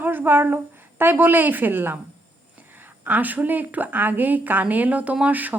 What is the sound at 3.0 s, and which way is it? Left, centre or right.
A woman's voice, right.